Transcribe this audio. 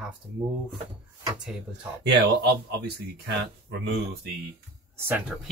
Have to move the tabletop. Yeah, well, obviously you can't remove the center.